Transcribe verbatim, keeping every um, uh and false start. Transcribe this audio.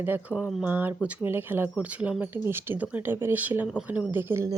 দেখো মা আর পুচকু মিলে খেলা করছিল। আমরা একটা মিষ্টির দোকান টাইপের এসেছিলাম, ওখানে দেখে।